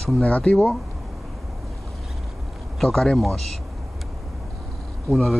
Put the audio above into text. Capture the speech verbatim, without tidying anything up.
Un negativo, tocaremos uno de